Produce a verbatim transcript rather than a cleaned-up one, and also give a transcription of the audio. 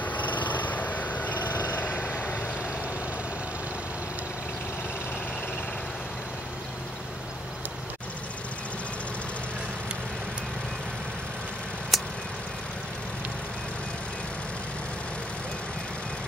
(no speech)